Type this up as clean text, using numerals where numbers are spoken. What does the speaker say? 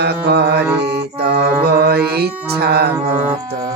করে তব ইচ্ছা মত।